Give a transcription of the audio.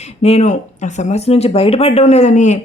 నేను ఆ సమస్య నుంచి బయటపడడం లేదని.